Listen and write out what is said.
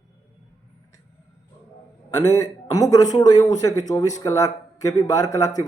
અને અમુક રસોડું એવું છે કે 24 કલાક કે ભઈ 12 કલાકથી.